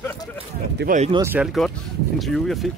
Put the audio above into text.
Ja, det var ikke noget særligt godt interview, jeg fik.